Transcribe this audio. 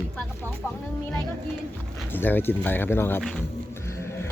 ปลากระป๋องป๋องหนึงมีอะไรก็กิน กินได้ก็กินไปครับพี่น้องครับ